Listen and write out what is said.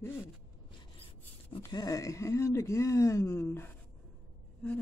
Okay, and again.